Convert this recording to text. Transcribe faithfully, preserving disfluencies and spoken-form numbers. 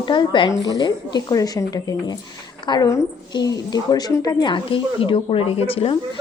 Total প্যান্ডেলের ডেকোরেশনটাকে নিয়ে, কারণ এই ডেকোরেশনটা আমি আগেই ভিডিও করে রেখেছিলাম।